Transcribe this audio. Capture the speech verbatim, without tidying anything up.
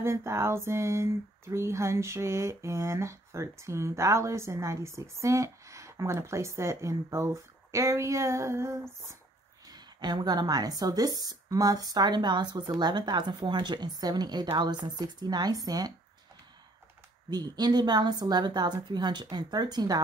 eleven thousand three hundred thirteen dollars and ninety-six cents. I'm going to place that in both areas and we're going to minus. So this month starting balance was eleven thousand four hundred seventy-eight dollars and sixty-nine cents. The ending balance, eleven thousand three hundred thirteen dollars.